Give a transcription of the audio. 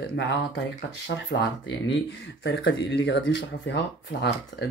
مع طريقه الشرح في العرض، يعني الطريقة اللي غادي نشرحوا فيها في العرض.